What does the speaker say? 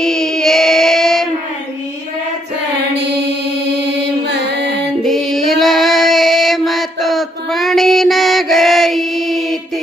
ये मेहंदी रचणी, मेहंदी लाए मैं तो पानी न गई थी।